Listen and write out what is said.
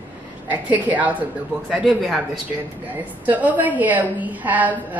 Like take it out of the box. I don't even have the strength, guys. So over here we have